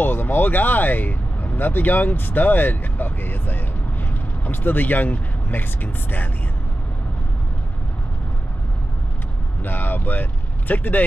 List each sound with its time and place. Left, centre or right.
0.0 s speech: left
9.6 s speech: left